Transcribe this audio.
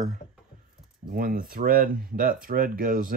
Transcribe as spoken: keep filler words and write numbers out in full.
When the thread, that thread goes